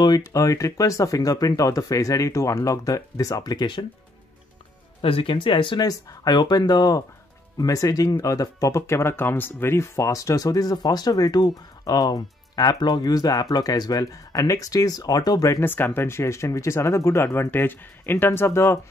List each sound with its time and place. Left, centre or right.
0.3 s speech: left
5.2 s speech: left
5.8 s speech: left
7.5 s speech: left
15.6 s speech: left